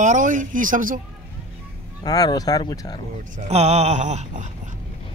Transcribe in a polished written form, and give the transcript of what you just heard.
आ रहो ही सब्जो। आ रो सारा कुछ आ रो। हाँ।